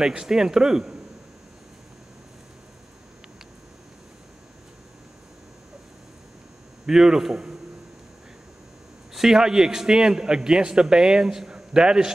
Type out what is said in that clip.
Extend through. Beautiful. See how you extend against the bands? That is